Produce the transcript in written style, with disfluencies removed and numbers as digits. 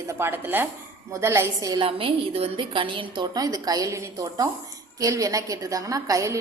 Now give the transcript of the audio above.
இந்த பாடத்தில் முதல் ஐ செய்யலாமே. இது வந்து கனியின் தோட்டம், இது கயலினி தோட்டம். கேள்வி என்ன கேட்டிருக்காங்கன்னா, கயலினி.